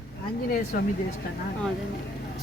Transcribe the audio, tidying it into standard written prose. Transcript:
ಆಂಜನೇಯ ಸ್ವಾಮಿ ದೇವಸ್ಥಾನ. ಅದೇ.